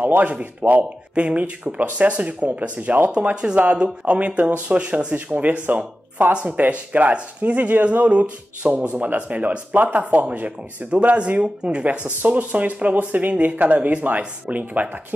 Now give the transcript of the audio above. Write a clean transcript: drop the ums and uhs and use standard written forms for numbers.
Uma loja virtual permite que o processo de compra seja automatizado, aumentando suas chances de conversão. Faça um teste grátis de 15 dias na Oruk. Somos uma das melhores plataformas de e-commerce do Brasil, com diversas soluções para você vender cada vez mais. O link vai estar aqui.